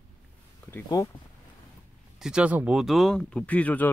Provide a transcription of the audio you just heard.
그리고 뒷좌석 모두 높이 조절.